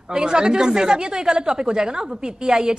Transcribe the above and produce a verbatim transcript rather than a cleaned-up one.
लेकिन शौकत यूसुफज़ई साहब, ये तो एक अलग टॉपिक हो जाएगा ना, P I A.